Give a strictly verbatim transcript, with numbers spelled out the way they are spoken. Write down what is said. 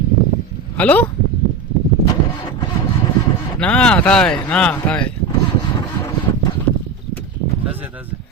હાલો, ના થાય, ના થાય. થશે થશે.